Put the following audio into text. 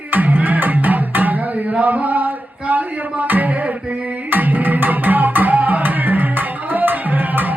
பகலிரவாய் காளியம்மா கேட்டு.